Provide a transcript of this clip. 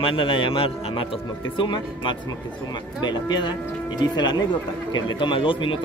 Mandan a llamar a Matos Moctezuma. Matos Moctezuma ve la piedra y dice la anécdota que le toma 2 minutos.